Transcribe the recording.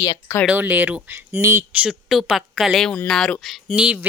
ఎక్కడో లేరు, నీ చుట్టుపక్కలే ఉన్నారు. నీ.